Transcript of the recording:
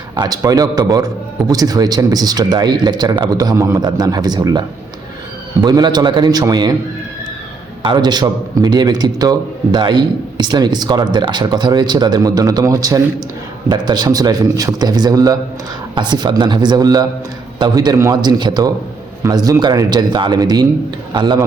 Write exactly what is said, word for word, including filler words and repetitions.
আজ পয়লা অক্টোবর উপস্থিত হয়েছেন বিশিষ্ট দায়ী লেকচারার আবু তোহা মোহাম্মদ আদনান হাফিজাহুল্লাহ। বইমেলা চলাকালীন সময়ে আরও যেসব মিডিয়া ব্যক্তিত্ব, দায়ী, ইসলামিক স্কলারদের আসার কথা রয়েছে, তাদের মধ্যে অন্যতম হচ্ছেন ডাক্তার শামসুল আরিফিন শক্তি হাফিজাহুল্লাহ, আসিফ আদনান হাফিজাহুল্লাহ, তাওহিদের মুয়াজ্জিন খ্যাত মাজলুম কারা নির্যাতিত আলেমে দিন আল্লামা।